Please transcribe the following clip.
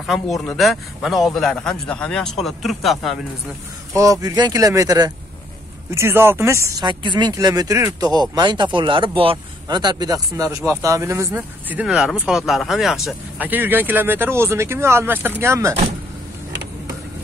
Ham o'rnida, mana oldilari ham juda ham yaxshi holatda turibdi avtomobilimizni. Xo'p, yurgan kilometri 368 ming kilometr yuribdi. Xo'p, magnitofonlari bor. Mana torpeda qismlari ushbu avtomobilimizni, sidinalarimiz holatlari ham yaxshi. Aka, yurgan kilometri o'zinikimi yo almashtirilganmi?